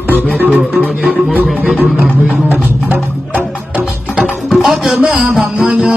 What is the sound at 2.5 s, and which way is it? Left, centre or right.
Music, right.